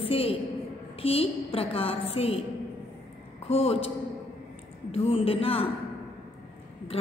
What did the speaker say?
से, ठीक प्रकार से। खोज, ढूंढना।